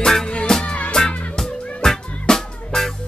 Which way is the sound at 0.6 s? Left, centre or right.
Left.